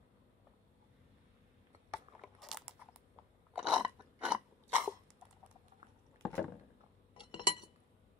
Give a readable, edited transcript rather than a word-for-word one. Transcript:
(no speech)